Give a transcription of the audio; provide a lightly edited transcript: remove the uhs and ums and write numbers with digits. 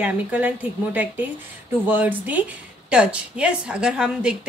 Chemical and thigmotactic towards the touch. Yes, अगर हम देखते